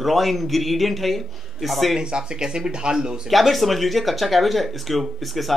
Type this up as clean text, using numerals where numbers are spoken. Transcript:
Raw ingredient है ये, इससे अपने हिसाब से कैसे भी ढाल लो उसे। कैबेज समझ लीजिए, कच्चा कैबेज है, इसके साथ।